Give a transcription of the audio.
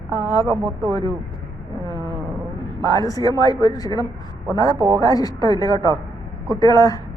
ആകെ മൊത്തം ഒരു മാനസികമായി ഒരു ക്ഷീണം. ഒന്നാമത് പോകാൻ ഇഷ്ടമില്ല കേട്ടോ. കുട്ടികൾ.